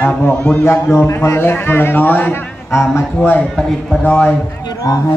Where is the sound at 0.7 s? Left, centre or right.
Left.